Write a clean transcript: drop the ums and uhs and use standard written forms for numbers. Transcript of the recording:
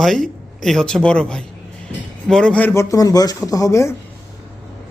ভাই, এই হচ্ছে বড় ভাই। বড় ভাইয়ের বর্তমান বয়স কত হবে?